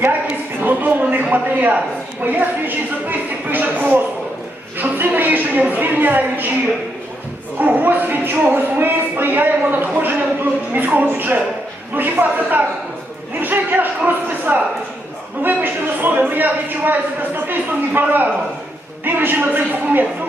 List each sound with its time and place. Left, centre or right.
0.6 s a sound: right
2.2 s a man's voice: right
7.6 s a man's voice: right